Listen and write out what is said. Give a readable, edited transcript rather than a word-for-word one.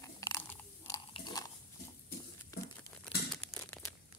(no speech)